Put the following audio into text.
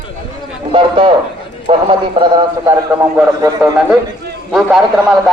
ఇంతటితో బహుమతి ప్రదానోత్సవ కార్యక్రమం కూడా పూర్తయిందండి. ఈ కార్యక్రమాలు.